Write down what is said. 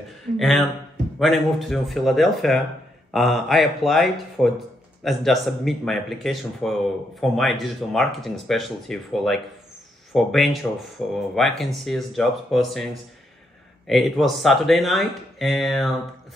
And when I moved to Philadelphia, I applied for, I just submit my application for my digital marketing specialty for a bunch of vacancies, jobs postings. It was Saturday night, and